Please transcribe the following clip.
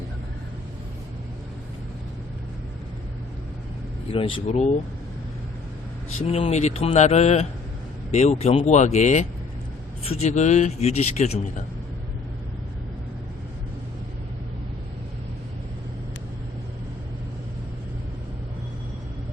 이런 식으로 16mm 톱날을 매우 견고하게 수직을 유지시켜 줍니다.